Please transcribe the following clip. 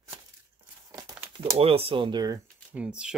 The oil cylinder, and it's